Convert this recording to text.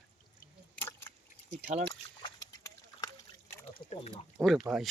ওরে ভাই।